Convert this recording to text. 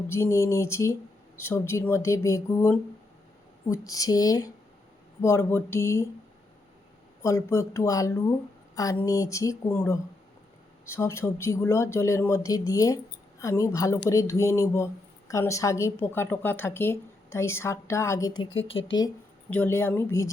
সবজি নিয়ে নিয়েছি। সবজির মধ্যে বেগুন, উচ্ছে, বরবটি, অল্প একটু আলু আর নিয়েছি কুমড়ো। সব সবজিগুলো জলের মধ্যে দিয়ে আমি ভালো করে ধুয়ে নিব, কারণ শাকে পোকা টোকা থাকে, তাই শাকটা আগে থেকে কেটে জলে আমি ভিজিয়ে।